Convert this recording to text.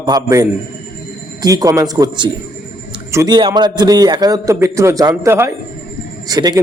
ভাববেন কি কমেন্টস করছি। যদি আমরা যদি একাত্ম ব্যক্তিরা জানতে হয় সেটা কিন্তু।